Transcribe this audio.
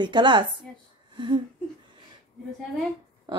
خلاص. Yes. 07.